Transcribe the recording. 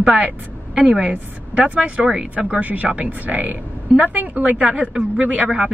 But anyways, that's my stories of grocery shopping today. Nothing like that has really ever happened.